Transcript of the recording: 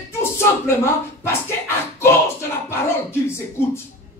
Tout simplement parce qu'à cause de la parole qu'ils écoutent.